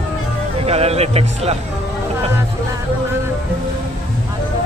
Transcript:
Kala text lang.